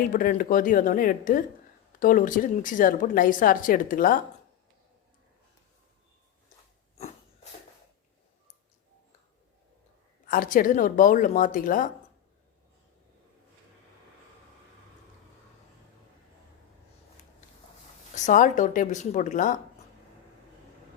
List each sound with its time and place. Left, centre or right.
0.1 s speech: left
10.2 s speech: left
18.1 s speech: left